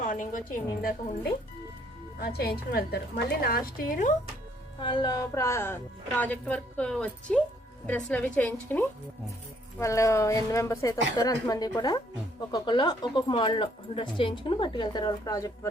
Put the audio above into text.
Morning వచ్చి evening దాకా ఉండి చేయించుకుని వెళ్తారు. మళ్ళీ లాస్ట్ ఇయర్ వాళ్ళు ప్రాజెక్ట్ వర్క్ వచ్చి డ్రెస్సులు అవి చేయించుకుని వాళ్ళు ఎన్ని మెంబర్స్ అయితే వస్తారో అంతమంది కూడా ఒక్కొక్కరు ఒక్కొక్క మోడల్లో డ్రెస్ చేయించుకుని పట్టుకెళ్తారు వాళ్ళు ప్రాజెక్ట్ వర్క్.